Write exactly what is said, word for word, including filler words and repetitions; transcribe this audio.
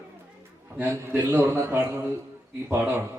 ഞാൻ ജനൽ തുറന്നാൽ കാണുന്നത് ഈ പാടമാണ്.